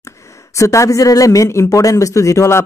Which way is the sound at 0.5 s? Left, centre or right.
Left.